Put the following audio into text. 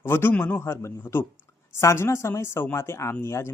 વધુ મનોહર બન્યું હતું. સાંજના સમયે સૌ માટે આમ નિયાજ.